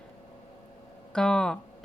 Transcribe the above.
ก็